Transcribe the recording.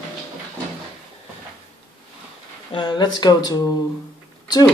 Let's go to 2.